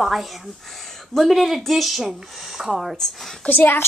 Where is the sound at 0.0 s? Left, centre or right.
Centre.